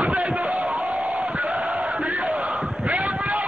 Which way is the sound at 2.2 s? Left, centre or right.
Centre.